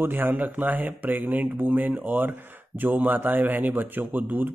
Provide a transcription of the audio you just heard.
ध्यान रखना है, प्रेग्नेंट वुमेन और जो माताएं बहनें बच्चों को दूध।